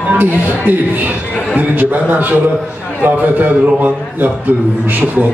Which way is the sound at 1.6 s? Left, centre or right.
Right.